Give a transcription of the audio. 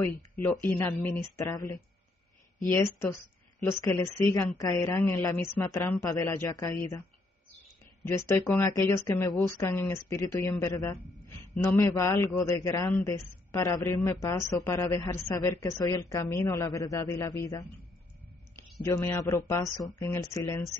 Lo inadministrable. Y éstos, los que le sigan, caerán en la misma trampa de la ya caída. Yo estoy con aquellos que me buscan en espíritu y en verdad. No me valgo de grandes para abrirme paso, para dejar saber que soy el camino, la verdad y la vida. Yo me abro paso en el silencio.